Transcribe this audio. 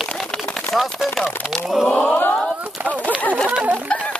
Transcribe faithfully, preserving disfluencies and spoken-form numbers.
Састыга.